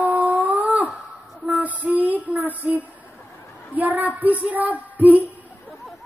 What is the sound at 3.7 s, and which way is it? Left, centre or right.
Child singing, right.